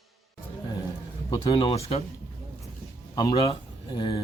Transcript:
প্রথমে নমস্কার। আমরা